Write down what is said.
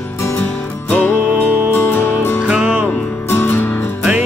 Oh, come.